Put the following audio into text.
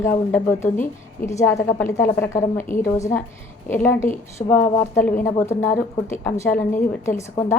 ఉండబోతుంది? వీరి జాతక ఫలితాల ప్రకారం ఈ రోజున ఎలాంటి శుభవార్తలు వినబోతున్నారు? పూర్తి అంశాలన్నీ తెలుసుకుందాం.